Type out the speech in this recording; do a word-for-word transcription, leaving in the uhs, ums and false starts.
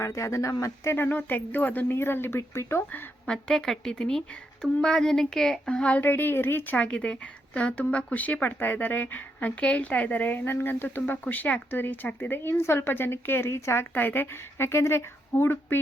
ಮಾಡಿದೆ. ಅದನ್ನು ಮತ್ತೆ ನಾನು ತೆಗೆದು ಅದು ನೀರಲ್ಲಿ ಬಿಟ್ಬಿಟ್ಟು ಮತ್ತೆ ಕಟ್ಟಿದ್ದೀನಿ. ತುಂಬ ಜನಕ್ಕೆ ಆಲ್ರೆಡಿ ರೀಚ್ ಆಗಿದೆ, ತುಂಬ ಖುಷಿ ಪಡ್ತಾ ಇದ್ದಾರೆ, ಕೇಳ್ತಾ ಇದ್ದಾರೆ. ನನಗಂತೂ ತುಂಬ ಖುಷಿ ಆಗ್ತು, ರೀಚ್ ಆಗ್ತಿದೆ. ಇನ್ನು ಸ್ವಲ್ಪ ಜನಕ್ಕೆ ರೀಚ್ ಆಗ್ತಾ ಇದೆ. ಯಾಕೆಂದರೆ ಉಡುಪಿ.